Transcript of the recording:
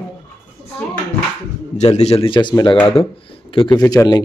जल्दी जल्दी चश्मे लगा दो क्योंकि फिर चलने।